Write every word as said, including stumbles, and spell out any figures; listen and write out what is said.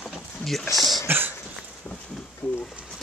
Yes. Cool.